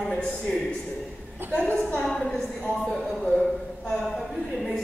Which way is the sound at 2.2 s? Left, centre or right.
Centre.